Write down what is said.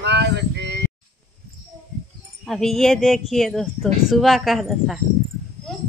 अभी ये देखिए दोस्तों सुबह का दशा।